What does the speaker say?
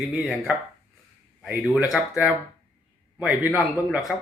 มีหยังครับ ไปดูแล้วครับ แต่บ่ให้พี่น้องเบิ่งหรอกครับ